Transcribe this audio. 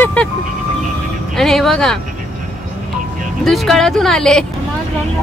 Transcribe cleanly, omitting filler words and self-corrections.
आणि हे बघा, दुष्काळातून आले.